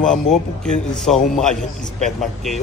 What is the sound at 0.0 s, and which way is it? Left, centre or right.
A man's voice, centre.